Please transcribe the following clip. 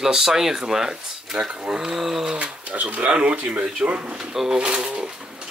Lasagne gemaakt. Lekker hoor. Ja, zo bruin hoort hij een beetje hoor. Oh.